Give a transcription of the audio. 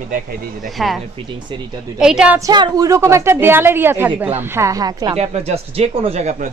দেখাই দিই যে দেখেন, এখানে ফিটিংস এর এটা দুইটা এইটা আছে, আর ওই রকম একটা দেয়ালের ইয়া থাকবে। হ্যাঁ হ্যাঁ, ক্লাম। এটা আপনার জাস্ট যে কোনো জায়গায় আপনার।